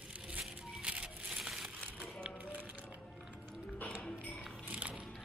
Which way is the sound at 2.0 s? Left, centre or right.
Right.